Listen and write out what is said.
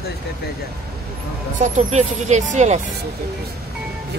Solta o beat, DJ Silas.